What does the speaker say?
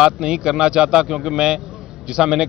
बात नहीं करना चाहता, क्योंकि मैं जैसा मैंने।